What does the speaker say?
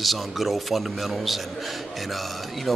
On good old fundamentals and